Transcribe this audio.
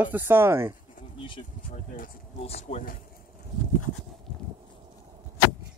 What's the sign? You should, it's right there. It's a little square.